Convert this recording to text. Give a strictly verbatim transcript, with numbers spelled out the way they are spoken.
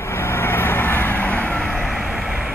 (no speech)